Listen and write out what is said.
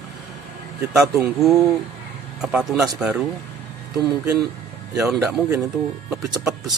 Kita tunggu apa tunas baru itu mungkin ya enggak mungkin, itu lebih cepat.